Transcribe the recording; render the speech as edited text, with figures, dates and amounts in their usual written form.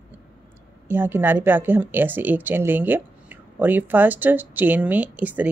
यहाँ किनारे पे आके हम ऐसे एक चेन लेंगे और ये फर्स्ट चेन में इस तरीके।